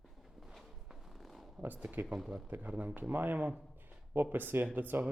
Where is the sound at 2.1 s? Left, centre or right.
Centre.